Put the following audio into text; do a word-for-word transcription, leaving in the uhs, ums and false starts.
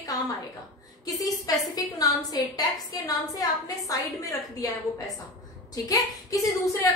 काम आएगा, किसी स्पेसिफिक नाम से, टैक्स के नाम से आपने साइड में रख दिया है वो पैसा, ठीक है, किसी दूसरे।